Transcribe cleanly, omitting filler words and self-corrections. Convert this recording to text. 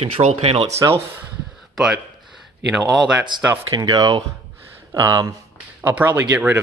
Control panel itself, but you know, all that stuff can go. I'll probably get rid of